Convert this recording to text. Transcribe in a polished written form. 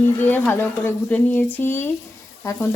দিয়ে ভালো করে ঘুটে নিয়েছি। এখন।